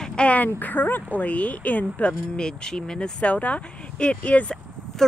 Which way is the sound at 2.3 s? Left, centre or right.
Centre.